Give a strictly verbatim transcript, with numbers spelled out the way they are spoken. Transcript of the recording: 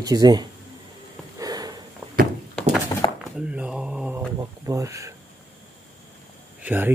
चीज़ें। अल्लाह अकबर यार।